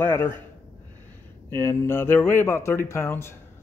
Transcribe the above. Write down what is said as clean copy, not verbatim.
Ladder, and they weigh about 30 pounds.